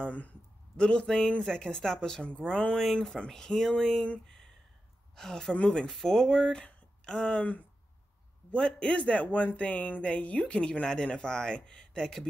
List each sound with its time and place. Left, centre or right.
0.0 s speech: left; by 4.1 s centre
5.1 s speech: centre